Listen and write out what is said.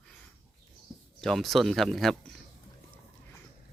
จอมส้นครับนี่ครับ